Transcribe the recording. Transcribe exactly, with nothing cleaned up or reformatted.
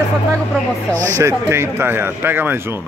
Eu só trago promoção. setenta reais. Pega mais uma.